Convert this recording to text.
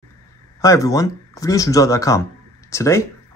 Hi everyone, greetings from Zell.com. Today,